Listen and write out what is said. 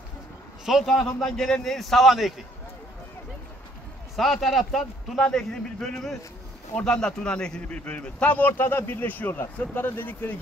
Sol tarafından gelen nehir Sava Nehri. Sağ taraftan Tuna Nehri'nin bir bölümü, oradan da Tuna Nehri'nin bir bölümü. Tam ortada birleşiyorlar. Sırpların dedikleri